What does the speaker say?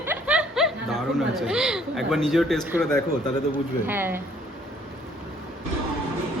দারুণ হয়েছে, একবার নিজেও টেস্ট করে দেখো, তাহলে তো বুঝবে। হ্যাঁ।